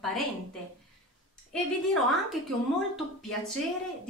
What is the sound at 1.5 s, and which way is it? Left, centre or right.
A woman's voice, centre.